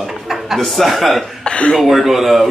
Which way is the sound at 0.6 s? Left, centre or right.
Centre.